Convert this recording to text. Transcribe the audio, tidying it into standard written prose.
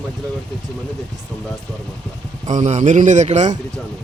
మధ్యలో కూడా తెచ్చిమని తెచ్చిస్తాం బేస్తవారం అట్లా. అవునా? మీరుండేది ఎక్కడ? తిరుచానూరు.